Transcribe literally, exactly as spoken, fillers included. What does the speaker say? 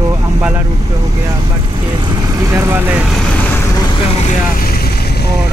तो अम्बाला रूट पे हो गया, बाकी के इधर वाले रूट पे हो गया और।